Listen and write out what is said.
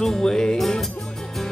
Away.